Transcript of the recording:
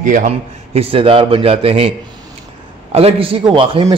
के हम हिस्सेदार बन जाते हैं। अगर किसी को वाकई में।